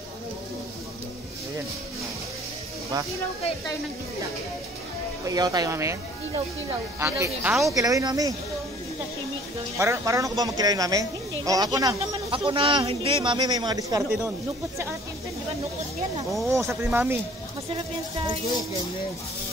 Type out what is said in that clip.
Ayan. Diba? Kilaw kaya tayo ng isda. Paiyaw tayo, mami. Kilaw, kilaw. Ah, oh, kilawin, mami. Sashimi gawin natin. Marunong ka ba magkilawin, mami? Hindi. Oh, ako na. Lalagyan lang naman ng Ako na. suka. Hindi, mami, may mga diskarte doon. Nukot sa atin to, di ba? Nukot yan ah. Oo, sarap ni mami. Masarap yan sa.